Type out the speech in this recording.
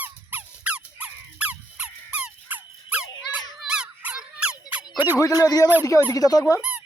কতি ঘুরে চলে ওদিকে যাবো, ওইদিকে ওইদিকে যেত একবার।